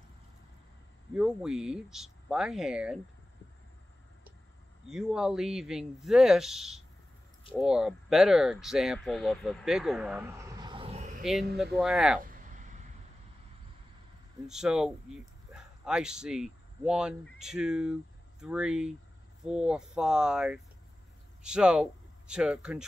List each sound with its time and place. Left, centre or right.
1.1 s speech: centre
4.8 s speech: centre; by 11.2 s right
11.5 s speech: centre
12.2 s a sound: right
14.5 s speech: centre